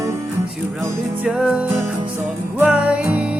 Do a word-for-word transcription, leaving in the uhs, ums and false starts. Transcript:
ที่เราได้เจอซ่อนไว้